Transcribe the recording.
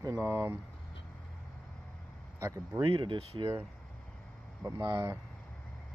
I could breed her this year, but my